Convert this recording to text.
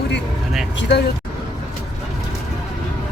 우리 기다려.